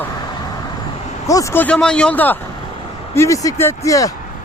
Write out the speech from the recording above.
Koskocaman yolda bir bisiklet diye.